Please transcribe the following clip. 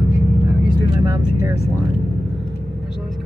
That used to be my mom's hair salon. There's always.